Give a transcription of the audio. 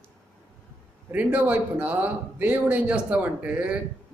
రెండో వైపున దేవుడు ఏం చేస్తావంటే